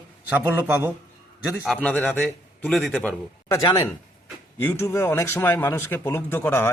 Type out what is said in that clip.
সাফল্য পাবো যদি আপনাদের হাতে তুলে দিতে পারবো। আপনারা জানেন, ইউটিউবে অনেক সময় মানুষকে প্রলুব্ধ করা হয়।